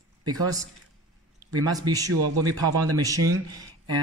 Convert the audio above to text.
Because we must be sure when we power on the machine.